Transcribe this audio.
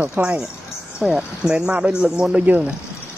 ខ្លែងមិនមែនមកដូចលើកមុនដូចយើងណា។